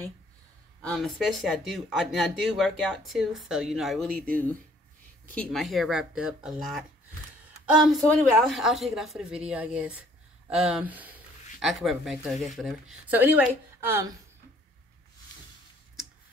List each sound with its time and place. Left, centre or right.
0.8 s speech: centre